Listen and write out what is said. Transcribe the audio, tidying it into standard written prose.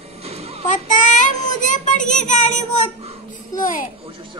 पता है मुझे, पर ये गाड़ी बहुत स्लो है।